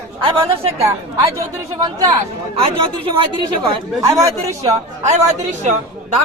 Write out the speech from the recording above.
আয় 50 টাকা, আয় 3450, আয় 3400, 3500 কয়, আয় 3500, আয় 3500 দাম।